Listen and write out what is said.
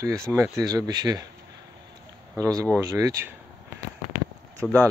Tu jest mety, żeby się rozłożyć. Co dalej?